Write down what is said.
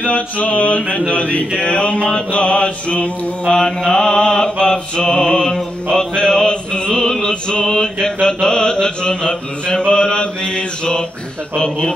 Δίδαξον με τα δικαιώματά σου, ανάπαυσον ο Θεός τους δούλους σου και κατάταξον αυτούς εν παραδείσω, όπου